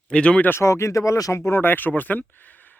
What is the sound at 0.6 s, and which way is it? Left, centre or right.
Speech, left.